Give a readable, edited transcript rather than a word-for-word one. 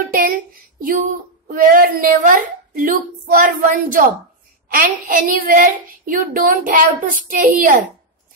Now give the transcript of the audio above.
Tell you were never look for one job and anywhere you don't have to stay here.